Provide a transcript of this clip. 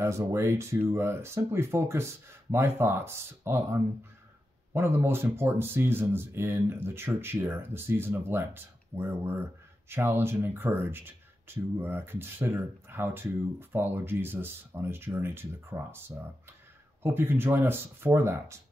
As a way to simply focus my thoughts on one of the most important seasons in the church year, the season of Lent, where we're challenged and encouraged to consider how to follow Jesus on his journey to the cross. Hope you can join us for that.